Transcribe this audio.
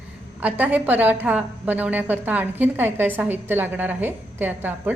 आता हे पराठा बनवण्याकरता आणखीन काय काय साहित्य लागणार आहे ते आता आपण.